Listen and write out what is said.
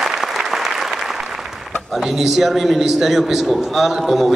Al iniciar mi ministerio episcopal como